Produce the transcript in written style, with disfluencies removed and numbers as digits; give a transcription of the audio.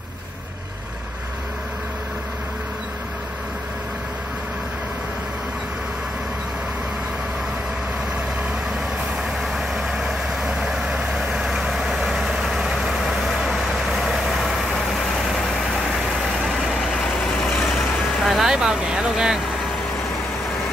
Tay lái bao nhẹ luôn nha.